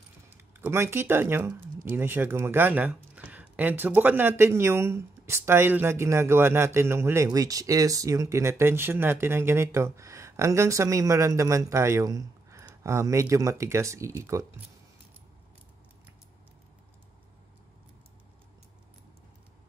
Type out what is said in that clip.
Kung makikita nyo, hindi na siya gumagana. And subukan natin yung style na ginagawa natin nung huli, which is yung tinetension natin ng ganito hanggang sa may maramdaman tayong medyo matigas iikot.